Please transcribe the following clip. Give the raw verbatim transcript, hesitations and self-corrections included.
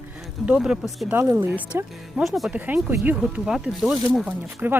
Добре поскидали листя, можна потихеньку їх готувати до зимування. Вкривати.